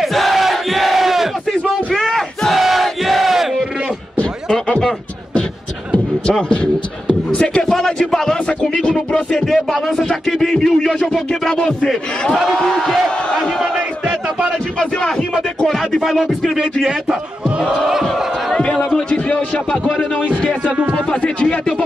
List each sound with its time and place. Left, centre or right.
0.0 s crowd: centre
2.0 s battle cry: centre
6.2 s beatboxing: left
7.3 s music: left
7.6 s a sound: centre
8.6 s music: centre
9.5 s a sound: centre
10.6 s speech: centre
13.4 s battle cry: centre
15.6 s speech: centre
18.6 s a man's voice: left
21.1 s a man's voice: left